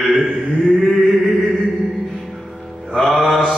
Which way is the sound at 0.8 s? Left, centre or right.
Centre.